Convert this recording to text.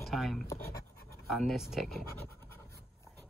Time on this ticket.